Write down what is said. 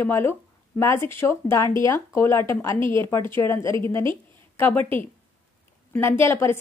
magic show, Dandiya, కోలాటం అన్ని ఏర్పాటు చేయడం జరిగిందని, కాబట్టి నంద్యాల పరిసర